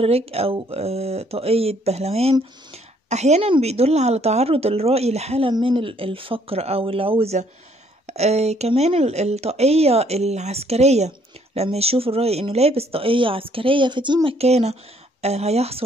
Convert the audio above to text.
أو طاقية بهلوان أحيانا بيدل على تعرض الرائي لحالة من الفقر أو العوزة. كمان الطاقية العسكرية، لما يشوف الرائي إنه لابس طاقية عسكرية فدي مكانة هيحصل.